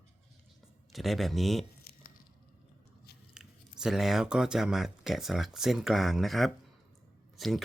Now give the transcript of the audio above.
จะได้แบบนี้ เสร็จแล้วก็จะมาแกะสลักเส้นกลางนะครับ เส้น